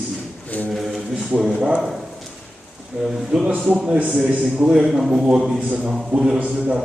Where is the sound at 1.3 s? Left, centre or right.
Right.